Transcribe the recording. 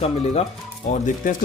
का मिलेगा। और देखते हैं इसके।